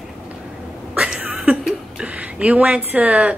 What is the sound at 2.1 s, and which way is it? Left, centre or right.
Speech, right.